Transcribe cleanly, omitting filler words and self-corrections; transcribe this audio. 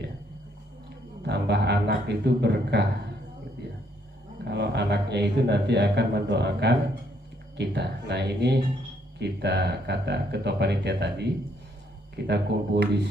Ya. Tambah anak itu berkah, gitu ya. Kalau anaknya itu nanti akan mendoakan kita. Nah, ini kita kata ketua panitia tadi, kita kumpul di